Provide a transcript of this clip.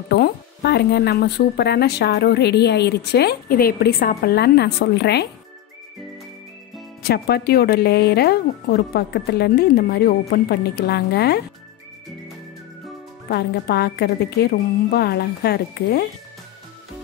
பாருங்கள், நம்ம சூப்பரான ஷாரோ ரெடி ஆயிருச்சு. இதை எப்படி சாப்பிட்லான்னு நான் சொல்கிறேன். சப்பாத்தியோட லேயரை ஒரு பக்கத்துலேருந்து இந்த மாதிரி ஓப்பன் பண்ணிக்கலாங்க. பாருங்கள், பார்க்குறதுக்கே ரொம்ப அழகாக இருக்குது.